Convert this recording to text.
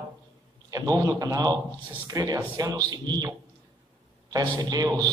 É novo no canal, se inscreva e acione o sininho para receber os